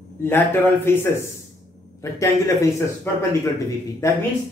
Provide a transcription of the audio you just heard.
Lateral faces, rectangular faces perpendicular to VP. That means